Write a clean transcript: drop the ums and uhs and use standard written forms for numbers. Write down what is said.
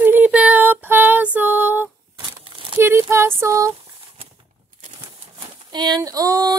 Pretty Belle puzzle. Kitty puzzle. And oh,